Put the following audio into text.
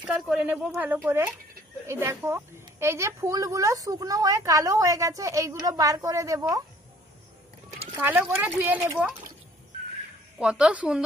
পরিষ্কার করে নেব ভালো করে। এই দেখো, এই যে ফুলগুলো শুকনো হয়ে কালো হয়ে গেছে, এইগুলো বার করে দেব, ভালো করে ধুয়ে নেব। কত সুন্দর।